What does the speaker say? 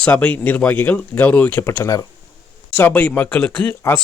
சபை நிர்வாகிகள் கௌரவிக்கப்பட்டனர். சபை மக்களுக்கு.